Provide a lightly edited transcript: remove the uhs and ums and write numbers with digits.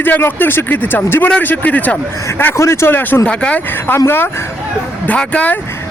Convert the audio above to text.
নিজের রক্তের স্বীকৃতি চান, জীবনের স্বীকৃতি চান, এখনই চলে আসুন ঢাকায়। আমরা ঢাকায়।